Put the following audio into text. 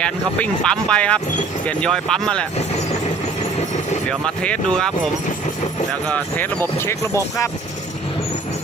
นเขาปิ้งปั๊มไปครับ เปลี่ยนยอยปั๊มมาแหละ เดี๋ยวมา test ดูครับผม แล้วก็ test ระบบเช็คระบบครับ